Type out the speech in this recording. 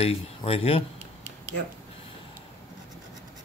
Right here? Yep.